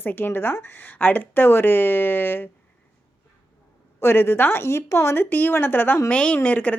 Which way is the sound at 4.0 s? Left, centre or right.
Left.